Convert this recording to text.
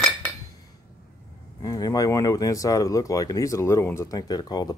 Anybody want to know what the inside of it look like? And these are the little ones. I think they're called the